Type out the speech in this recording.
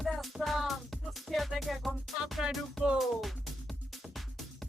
আসলাম কুষ্টিয়া থেকে, এখন পাবনায় ঢুকবো।